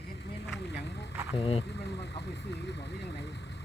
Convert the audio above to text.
เฮ็ดเมนูหยังบ่ อืม ที่มันเขาไปซื้ออยู่บ่หรือยังไง